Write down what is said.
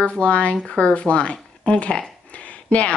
Line, curved line. Okay. Now,